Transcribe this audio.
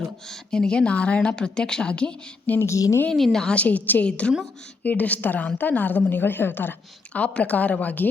ನಿನಗೆ ನಾರಾಯಣ ಪ್ರತ್ಯಕ್ಷ ಆಗಿ ನಿನಗೇನೇ ನಿನ್ನ ಆಸೆ ಇಚ್ಛೆ ಇದ್ರೂ ಈಡೇರಿಸ್ತಾರೆ ಅಂತ ನಾರದ ಮುನಿಗಳು ಹೇಳ್ತಾರೆ. ಆ ಪ್ರಕಾರವಾಗಿ.